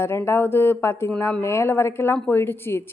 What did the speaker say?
ரெண்டாவது பார்த்திங்கன்னா மேலே வரைக்கெல்லாம் போயிடுச்சு.